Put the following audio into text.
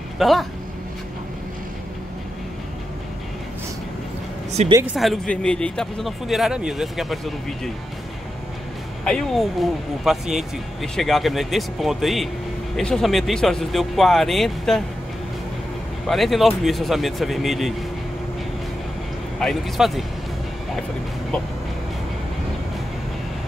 Tá lá. Se bem que essa Hilux vermelha aí tá fazendo uma funerária mesmo, essa que apareceu no vídeo aí. Aí o paciente chegar a caminhonete nesse ponto aí, esse orçamento aí, senhoras, deu 49 mil esse orçamento dessa vermelha aí. Aí não quis fazer. Aí eu falei, bom.